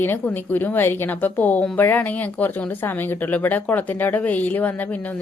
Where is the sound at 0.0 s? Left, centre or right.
Left.